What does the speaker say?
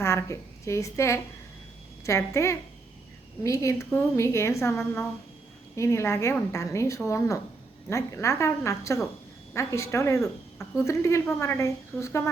సార్కి చేస్తే మీకు ఎందుకు, మీకేం సంబంధం, నేను ఇలాగే ఉంటాను, నేను చూడను, నాకు ఆవిడ నచ్చదు, నాకు ఇష్టం లేదు, ఆ కూతురింటికి వెళ్ళిపోమనండి, చూసుకోమనండి.